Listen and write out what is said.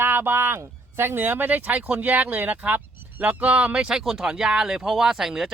บ้าง แสงเหนือไม่ได้ใช้คนแยกเลยนะครับ แล้วก็ไม่ใช้คนถอนหญ้าเลยเพราะว่าแสงเหนือ